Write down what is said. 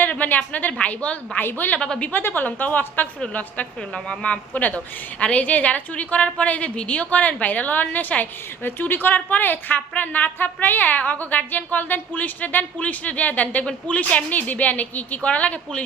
মানে আপনাদের ভাই বইলা বাবা বিপদে পড়লাম, তাও আস্তাগফিরুল্লাহ আস্তাগফিরুল্লাহ, মাফ করে দাও। আর এই যে যারা চুরি করার পরে এই যে ভিডিও করেন ভাইরাল হওয়ার নেশায়, চুরি করার পরে থাপড়া না থাপড়াইয়া অগো গার্জিয়ান কল দেন, পুলিশরে দেন, পুলিশরে দিয়ে দেন, দেখবেন পুলিশ এমনি দিবে এনে কি কি করা লাগে পুলিশ।